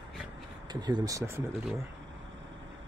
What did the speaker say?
Can hear them sniffing at the door.